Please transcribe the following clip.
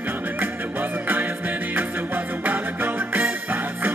Coming. There wasn't nigh as many as there was a while ago. Five.